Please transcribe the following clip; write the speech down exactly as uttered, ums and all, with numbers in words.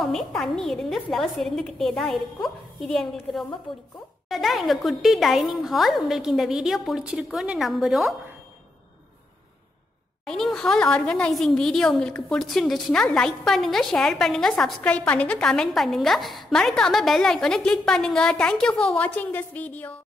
தண்ணி இருந்து ஃப்ளவர்ஸ் இருந்துக்கிட்டே தான் இருக்கும். இது எங்களுக்கு ரொம்ப பிடிக்கும். இதுதான் எங்கள் குட்டி டைனிங் ஹால். உங்களுக்கு இந்த வீடியோ பிடிச்சிருக்குன்னு நம்புகிறோம். Dining hall organising video உங்களுக்கு பிடிச்சிருந்துச்சுன்னா லைக் பண்ணுங்கள், ஷேர் பண்ணுங்கள், சப்ஸ்கிரைப் பண்ணுங்கள், கமெண்ட் பண்ணுங்கள். மறக்காமல் பெல் ஐக்கானை கிளிக் பண்ணுங்கள். Thank you for வாட்சிங் this video.